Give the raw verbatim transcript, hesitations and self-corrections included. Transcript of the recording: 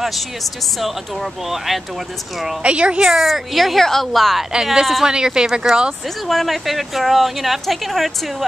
She is just so adorable. I adore this girl. You're here. Sweet. You're here a lot, and yeah. This is one of your favorite girls. This is one of my favorite girl. You know, I've taken her to.